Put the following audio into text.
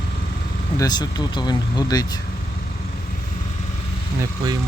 Десь отут він гудить. Не пойму.